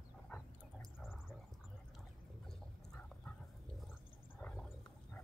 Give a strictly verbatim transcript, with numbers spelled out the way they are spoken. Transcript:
(no speech)